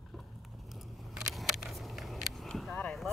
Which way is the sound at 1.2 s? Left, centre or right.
Centre.